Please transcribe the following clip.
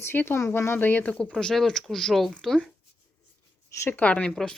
Світлом воно дає таку прожилочку жовту. Шикарний просто.